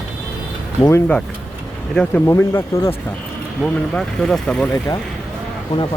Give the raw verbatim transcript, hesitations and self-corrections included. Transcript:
মোমিনবাগ, এটা হচ্ছে মোমিনবাগ চৌরাস্তা, মোমিনবাগ চৌরাস্তা বলে এটা। কোনাপাড়া।